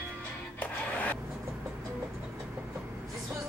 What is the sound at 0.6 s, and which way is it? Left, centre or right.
Music, centre.